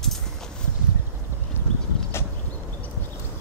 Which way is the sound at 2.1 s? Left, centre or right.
Left.